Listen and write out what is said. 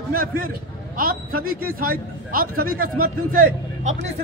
मैं फिर आप सभी की सहायता, आप सभी के समर्थन से अपनी।